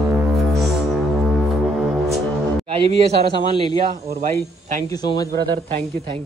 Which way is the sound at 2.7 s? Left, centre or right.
Centre.